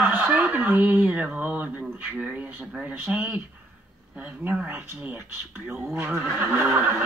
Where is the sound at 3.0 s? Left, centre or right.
Right.